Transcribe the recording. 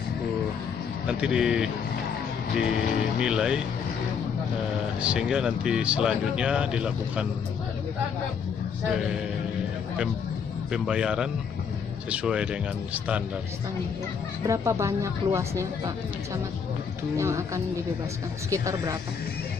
Nanti dinilai sehingga nanti selanjutnya dilakukan pembayaran sesuai dengan standar. Standar. Berapa banyak luasnya, Pak Camat, yang akan dibebaskan? Sekitar berapa?